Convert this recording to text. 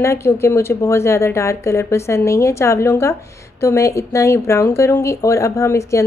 क्योंकि मुझे बहुत ज़्यादा डार्क कलर पसंद नहीं है चावलों का, तो मैं इतना ही ब्राउन करूँगी। और अब हम इसके